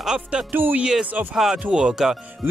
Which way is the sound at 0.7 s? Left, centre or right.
Centre.